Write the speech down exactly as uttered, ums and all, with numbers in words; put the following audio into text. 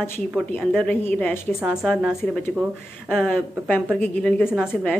छी पोटी अंदर रही रैश के साथ साथ, ना सिर्फ बच्चे को पैम्पर की गीलन की वजह से ना सिर्फ रैश।